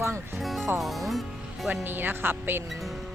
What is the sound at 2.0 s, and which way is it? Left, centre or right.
Speech, right.